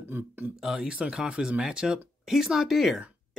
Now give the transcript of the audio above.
Eastern Conference matchup, he's not there.